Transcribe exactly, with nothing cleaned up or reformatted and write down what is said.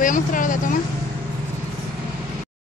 Voy a mostrar otra toma.